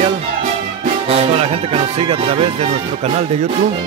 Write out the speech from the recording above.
Toda la gente que nos sigue a través de nuestro canal de YouTube.